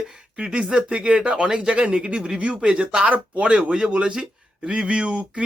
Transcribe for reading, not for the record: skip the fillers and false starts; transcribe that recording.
ক্রিটিক্সদের থেকে এটা অনেক জায়গায় নেগেটিভ রিভিউ পেয়েছে। তারপরে ওই যে বলেছি রিভিউ,